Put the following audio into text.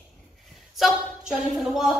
So, judging from the wall,